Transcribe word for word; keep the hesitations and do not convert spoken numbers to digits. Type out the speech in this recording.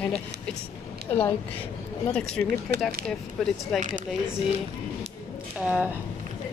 Kinda, it's like not extremely productive, but it's like a lazy, uh,